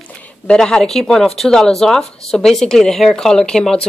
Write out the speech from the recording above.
But I had a coupon of $2 off. So basically the hair color came out to